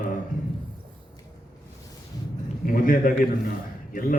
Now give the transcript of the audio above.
ಮೊದಲನೇದಾಗಿ ನನ್ನ ಎಲ್ಲ.